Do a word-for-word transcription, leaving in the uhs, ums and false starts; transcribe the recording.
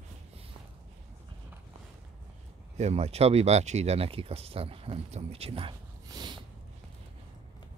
Jön majd Csabi bácsi ide nekik, aztán nem tudom, mit csinál.